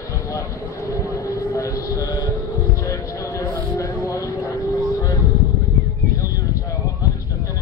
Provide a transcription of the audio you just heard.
As James Hillier and Ben White come through. Hillier and Tail managed to